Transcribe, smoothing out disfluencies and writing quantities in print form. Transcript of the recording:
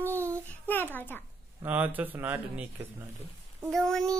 नहीं पता। अच्छा सुना दो, नीक के सुना दो। धोनी।